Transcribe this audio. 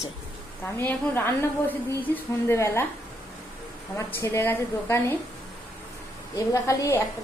তা আমি এখন রান্না বসে দিয়েছি সন্ধেবেলা। আমার ছেলে গেছে দোকানে। এগুলো খালি একটা।